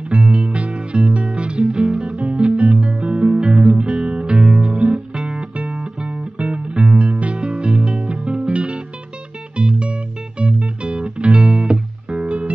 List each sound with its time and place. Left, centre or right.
0.1 s music: right
7.0 s music: right